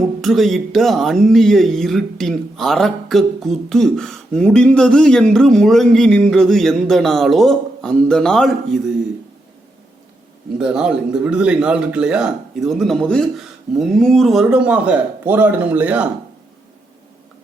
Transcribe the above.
முற்றுகையிட்ட அந்நிய இருட்டின் அரக்க கூத்து முடிந்தது என்று முழங்கி நின்றது எந்த நாளோ அந்த நாள் இது. இந்த நாள், இந்த விடுதலை நாள் இருக்கு இல்லையா, இது வந்து நமது 300 வருடமாக போராடினோம் இல்லையா?